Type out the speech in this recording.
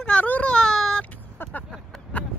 Karurot!